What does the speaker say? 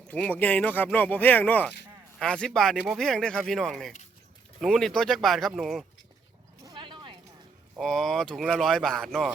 ถุงบักใหญ่เนาะครับเนาะบ่แพงเนาะ50 บาทนี่บ่แพงเด้อครับพี่น้องนี่ หนูนี่ตัวจักบาทครับหนู ถุงละ100ค่ะ อ๋อถุงละ100 บาทเนาะ